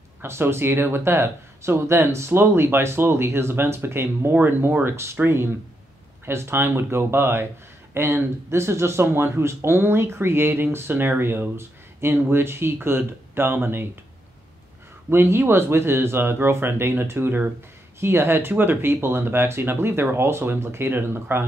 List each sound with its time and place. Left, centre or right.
0.2 s speech: right
15.0 s speech: right